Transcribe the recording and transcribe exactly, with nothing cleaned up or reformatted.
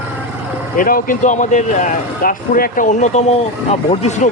এটাও কিন্তু আমাদের দাসপুরে একটা অন্যতম বর্ধিষ্ণু।